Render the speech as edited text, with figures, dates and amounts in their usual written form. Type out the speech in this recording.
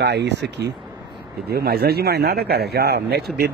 Isso aqui, entendeu? Mas antes de mais nada, cara, já mete o dedo.